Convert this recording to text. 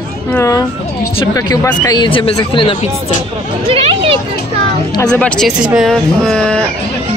No, szybka kiełbaska i jedziemy za chwilę na pizzę. A zobaczcie, jesteśmy w